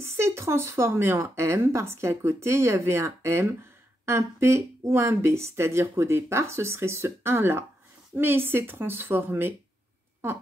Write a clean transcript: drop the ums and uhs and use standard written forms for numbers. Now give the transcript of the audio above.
S'est transformé en M parce qu'à côté, il y avait un M, un P ou un B. C'est-à-dire qu'au départ, ce serait ce 1-là, mais il s'est transformé en